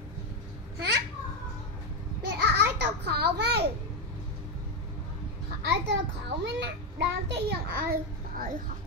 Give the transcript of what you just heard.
ហ៎មានអត់ឲ្យទៅក្រោមឯងឲ្យទៅក្រោមឯណាដល់ទៅយើងឲ្យ។